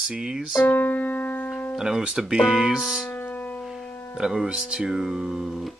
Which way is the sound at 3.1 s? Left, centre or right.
Left.